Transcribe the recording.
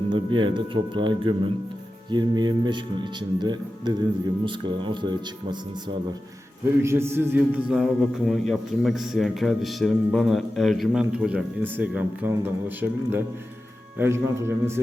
Bir yerde toprağa gömün. 20-25 gün içinde dediğiniz gibi muskaların ortaya çıkmasını sağlar. Ve ücretsiz yıldızname bakımı yaptırmak isteyen kardeşlerim bana Ercüment Hocam Instagram kanalından ulaşabilirler. Ercüment Hocam.